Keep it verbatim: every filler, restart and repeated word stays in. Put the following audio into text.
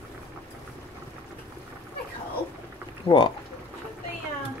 Nicole. What? Put the uh,